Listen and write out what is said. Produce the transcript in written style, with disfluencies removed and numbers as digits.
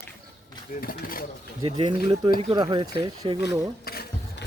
যে ড্রেনগুলো তৈরি করা হয়েছে সেগুলো।